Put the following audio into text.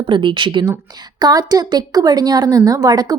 പ്രതീക്ഷിക്കുന്നു. കാറ്റ് തെക്ക് പടിഞ്ഞാറ് നിന്ന് വടക്ക്.